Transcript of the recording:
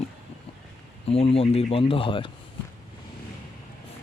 মূল মন্দির বন্ধ হয়।